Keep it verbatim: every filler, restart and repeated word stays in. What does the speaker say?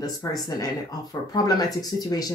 This person and for problematic situation.